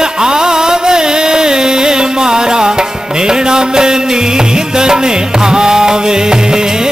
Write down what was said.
आवे, मारा नैणा में नींद न आवे।